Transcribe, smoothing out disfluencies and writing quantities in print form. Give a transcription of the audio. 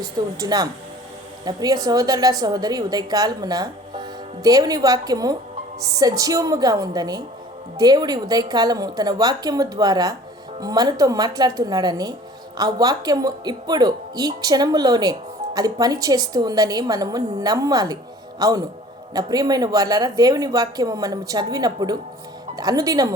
చూస్తూ ఉంటున్నాం. నా ప్రియ సహోదరుడా, సహోదరి, ఉదయకాలమున దేవుని వాక్యము సజీవముగా ఉందని, దేవుడి ఉదయకాలము తన వాక్యము ద్వారా మనతో మాట్లాడుతున్నాడని, ఆ వాక్యము ఇప్పుడు ఈ క్షణములోనే అది పనిచేస్తూ ఉందని మనము నమ్మాలి. అవును నా ప్రియమైన వాళ్ళారా, దేవుని వాక్యము మనము చదివినప్పుడు అనుదినము.